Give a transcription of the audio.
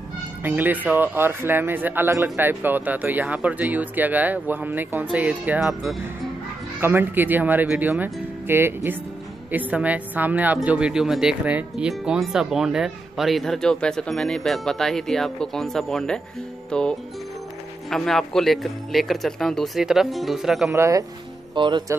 English और Flemish है, अलग अलग टाइप का होता है। तो यहाँ पर जो यूज़ किया गया है वो हमने कौन सा यूज़ किया है, आप कमेंट कीजिए हमारे वीडियो में कि इस समय सामने आप जो वीडियो में देख रहे हैं ये कौन सा बॉन्ड है। और इधर जो पैसे तो मैंने बता ही दिया आपको कौन सा बॉन्ड है। तो अब मैं आपको लेकर चलता हूँ दूसरी तरफ, दूसरा कमरा है और चल।